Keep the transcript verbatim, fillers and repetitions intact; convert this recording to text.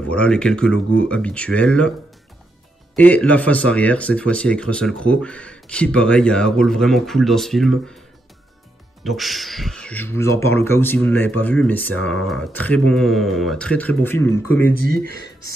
Voilà les quelques logos habituels. Et la face arrière, cette fois-ci avec Russell Crowe, qui pareil a un rôle vraiment cool dans ce film. Donc je vous en parle au cas où si vous ne l'avez pas vu, mais c'est un très bon, un très très bon film, une comédie.